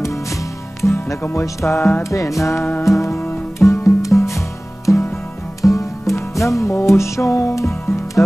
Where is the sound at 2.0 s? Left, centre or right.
Left.